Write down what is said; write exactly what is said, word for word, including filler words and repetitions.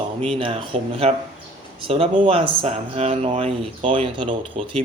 อง มีนาคมนะครับ สำหรับเมื่อวาน สาม ฮานอยก็ยังถล่มโถที่